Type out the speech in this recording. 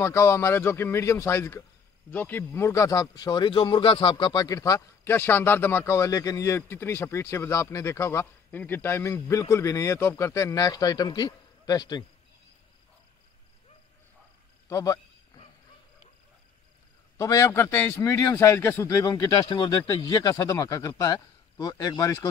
धमाका हुआ हमारे, जो कि मीडियम साइज, जो कि मुर्गा छाप, सॉरी, जो मुर्गा छाप का पैकेट था, क्या शानदार धमाका हुआ। लेकिन ये कितनी स्पीड से बजा आपने देखा होगा, इनकी टाइमिंग बिल्कुल भी नहीं है। तो अब करते हैं नेक्स्ट आइटम की टेस्टिंग। तो भाई अब करते हैं इस मीडियम साइज के सुतली बम की टेस्टिंग और देखते हैं ये कैसा धमाका करता है। तो एक बार इसको।